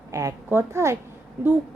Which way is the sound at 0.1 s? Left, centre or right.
Right.